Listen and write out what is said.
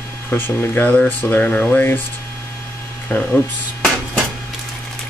Push them together so they're interlaced. Kind of, oops.